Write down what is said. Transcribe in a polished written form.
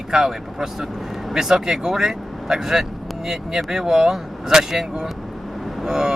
Znikały, po prostu wysokie góry, także nie było zasięgu.